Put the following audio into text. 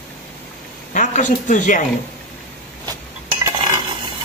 Aqa-cent tṭenjirin.